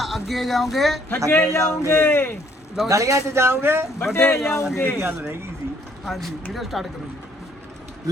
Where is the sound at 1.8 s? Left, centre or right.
Left.